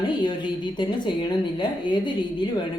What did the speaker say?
ഈ ഒരു രീതിയിൽ തന്നെ ചെയ്യണമെന്നില്ല, ഏത് രീതിയിൽ വേണമെങ്കിലും.